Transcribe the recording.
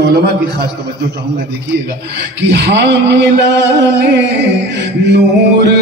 उलमा की खास तवज्जो चाहूंगा, देखिएगा कि हामिला ने नूर।